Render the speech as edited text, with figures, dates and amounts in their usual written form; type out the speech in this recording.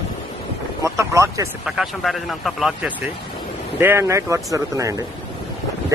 మొత్తం బ్లాక్ చేసి, ప్రకాశం బ్యారేజ్ అంతా బ్లాక్ చేసి day and night works జరుగుతున్నాయండి.